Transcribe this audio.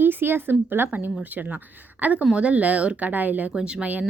ஈஸியாக சிம்பிளாக பண்ணி முடிச்சிடலாம். அதுக்கு முதல்ல ஒரு கடாயில் கொஞ்சமாக எண்ணெய்.